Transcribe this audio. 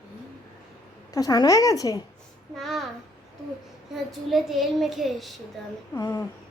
তা স্নান হয়ে গেছে? না, চুলে তেল মেখে এসেছি তো আমি। ও।